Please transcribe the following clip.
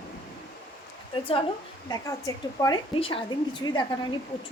তো চলো, দেখা হচ্ছে একটু পরে। এই সারাদিন কিছুই দেখানো হয়নি, প্রচুর।